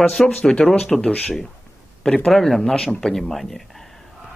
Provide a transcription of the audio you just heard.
Способствовать росту души при правильном нашем понимании.